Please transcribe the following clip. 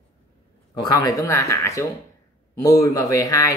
Còn không thì chúng ta hạ xuống 10 mà về 2.